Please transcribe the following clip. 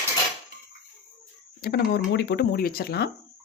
இப்போ நம்ம ஒரு மூடி போட்டு மூடி வச்சிடலாம்.